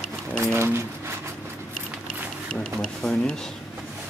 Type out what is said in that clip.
Wherever my phone is.